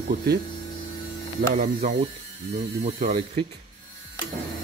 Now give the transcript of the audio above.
Côté. Là, la mise en route du moteur électrique.